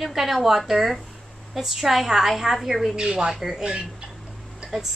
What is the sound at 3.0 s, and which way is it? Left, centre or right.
Speech, centre.